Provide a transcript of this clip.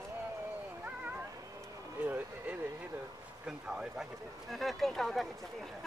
彼个光头的共翕。光头共翕一张。